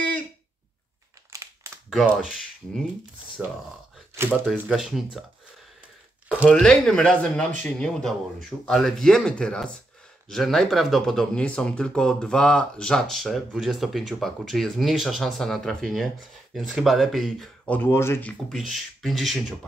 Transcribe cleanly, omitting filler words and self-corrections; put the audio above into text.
Gaśnica. Chyba to jest gaśnica. Kolejnym razem nam się nie udało, Lusiu, ale wiemy teraz, że najprawdopodobniej są tylko dwa rzadsze w 25-paku, czyli jest mniejsza szansa na trafienie, więc chyba lepiej odłożyć i kupić 50-pak.